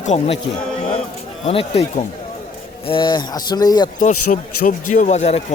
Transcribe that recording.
কম নাকি? অনেকটাই কম। আসলে এত সবজিও বাজারে কম।